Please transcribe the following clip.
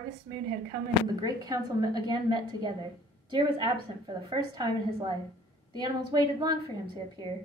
Harvest moon had come and the great council again met together. Deer was absent for the first time in his life. The animals waited long for him to appear.